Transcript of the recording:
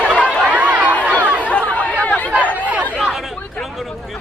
그런 거는.